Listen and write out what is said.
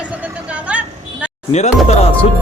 ನಿರಂತರ ಸುದ್ದಿ.